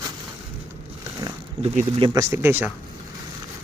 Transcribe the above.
Ano, dubli-dubli ang plastic guys ah.